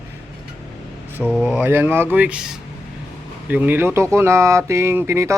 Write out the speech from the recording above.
So ayan mga gawiks, yung niluto ko na ating tinita.